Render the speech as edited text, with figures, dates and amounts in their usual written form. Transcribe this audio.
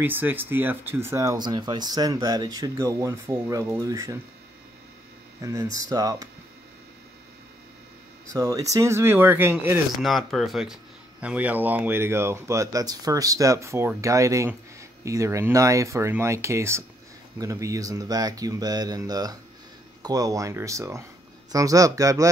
360 F2000. If I send that, it should go one full revolution and then stop. So it seems to be working. It is not perfect, and we got a long way to go, but that's first step for guiding either a knife, or in my case, I'm going to be using the vacuum bed and the coil winder. So thumbs up. God bless.